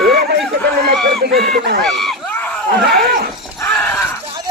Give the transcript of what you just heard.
20 సెకండ్లలో పూర్తి చేసుకున్నాయి. ఆహా!